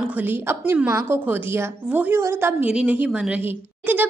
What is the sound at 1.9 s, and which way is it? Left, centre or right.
Speech, centre.